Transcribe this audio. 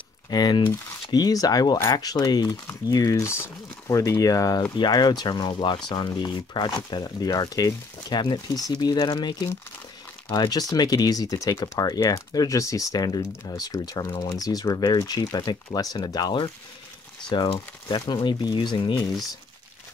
And these I will actually use for the I/O terminal blocks on the project, that the arcade cabinet PCB that I'm making. Just to make it easy to take apart. Yeah, they're just these standard screw terminal ones. These were very cheap, I think less than $1. So definitely be using these.